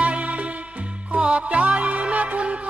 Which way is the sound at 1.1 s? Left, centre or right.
Right.